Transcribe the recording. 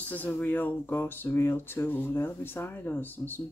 Ghosts are real, ghosts are real too. They live inside us, and